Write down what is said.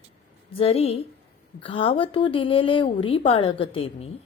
जरी घाव तू दिलेले उरी बाळगते मी.